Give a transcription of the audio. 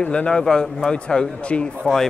Lenovo Moto G5